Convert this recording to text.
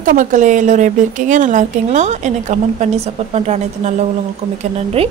வணக்கம் மக்களே, எல்லோரும் எப்படி இருக்கீங்க? நல்லா இருக்கீங்களா? எனக்கு கமெண்ட் பண்ணி சப்போர்ட் பண்ணுற அனைத்து நல்ல உள்ளவங்களுக்கும் மிக்க நன்றி.